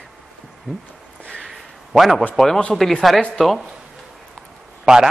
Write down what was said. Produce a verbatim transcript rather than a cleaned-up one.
Bueno, pues podemos utilizar esto para